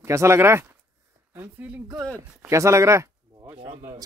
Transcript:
कैसा लग रहा है? I am feeling good. कैसा लग रहा है? बहुत शानदार।